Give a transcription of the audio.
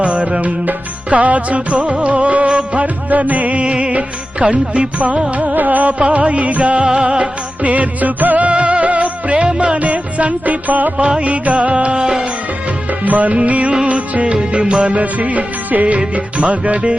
కాచుకో భర్తనే కంటి పాపాయిగా, నేర్చుకో ప్రేమనే చంటి పాపాయిగా. మన్నించేది మనసిచ్చేది మగడే.